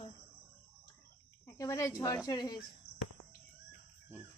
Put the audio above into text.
একেবারে ঝরঝরে হয়েছে।